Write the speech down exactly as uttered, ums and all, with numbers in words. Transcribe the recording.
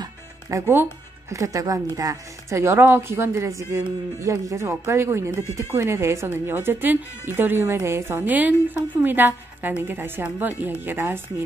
라고 밝혔다고 합니다. 자, 여러 기관들의 지금 이야기가 좀 엇갈리고 있는데 비트코인에 대해서는요. 어쨌든 이더리움에 대해서는 상품이다 라는 게 다시 한번 이야기가 나왔습니다.